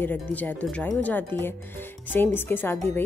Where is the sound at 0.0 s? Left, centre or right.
Centre.